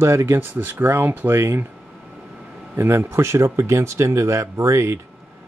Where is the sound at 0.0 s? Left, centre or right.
Right.